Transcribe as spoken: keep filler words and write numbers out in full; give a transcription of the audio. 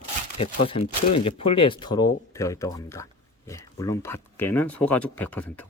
백 퍼센트 이제 폴리에스터로 되어 있다고 합니다. 예, 물론 밖에는 소가죽 백 퍼센트.